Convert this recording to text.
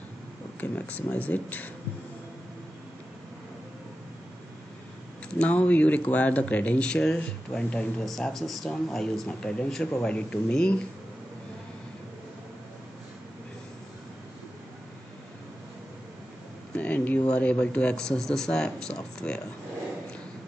Okay, maximize it. Now you require the credential to enter into the SAP system. I use my credential provided to me. And you are able to access the SAP software.